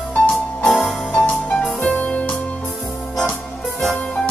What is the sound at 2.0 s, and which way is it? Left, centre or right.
Music, left.